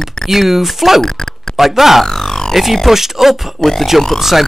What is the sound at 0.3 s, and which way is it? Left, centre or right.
Speech, centre.